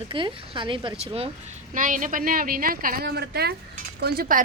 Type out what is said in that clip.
இருக்குது, அதையும் பறிச்சிருவோம். நான் என்ன பண்ணேன் அப்படின்னா கனகாமரத்தை கொஞ்சம்.